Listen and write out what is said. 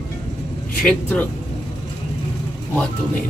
क्षेत्र महत्व नहीं।